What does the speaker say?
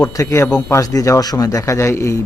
উপর থেকে এবং পাশ দিয়ে যাওয়ার সময় দেখা যায় এই।